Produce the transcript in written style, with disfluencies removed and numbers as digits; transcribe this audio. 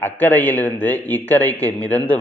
அக்கரையிலிருந்து இக்கரைக்கு மிதந்து.